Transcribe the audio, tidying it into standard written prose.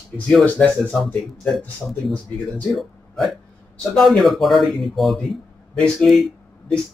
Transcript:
If 0 is less than something, then something must be bigger than 0, right? So now you have a quadratic inequality. Basically, this